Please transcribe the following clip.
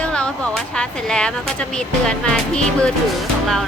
เราบอกว่าชาร์จเสร็จแล้วมันก็จะมีเตือนมาที่มือถือของเรา